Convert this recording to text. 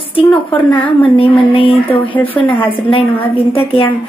फारसेथिं न'खरना मोननै मोननैथ' हेल्प होनो हाजोबनाय नङा, बिनि थाखाय आं।